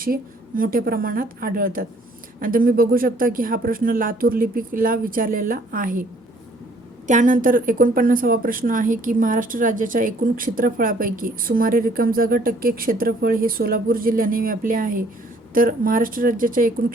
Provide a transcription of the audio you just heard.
मोठ्या प्रमाणात आढळतात. आणि तुम्ही बघू शकता की हा प्रश्न लातूर लिपीला विचारलेला आहे. त्यानंतर 49वा प्रश्न आहे की महाराष्ट्र राज्याच्या एकूण क्षेत्रफळापैकी सुमारे रिकाम जागा टक्के क्षेत्रफळ हे सोलापूर जिल्ह्याने व्यापले आहे. तर महाराष्ट्र राज्याच्या एकूण